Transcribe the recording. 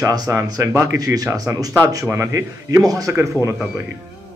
آسان، سٲنۍ باقٕے چیٖز چھِ آسان، اُستاد چھُ وَنان، ہے، یِمو ہسا کٔر فونو تبٲہی۔